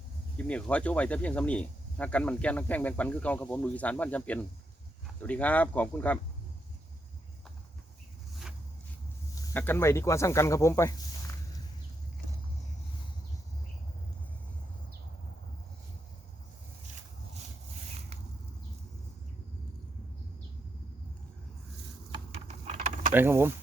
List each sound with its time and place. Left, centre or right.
0.3 s speech: centre
9.3 s speech: centre
22.1 s typing: right
23.1 s speech: centre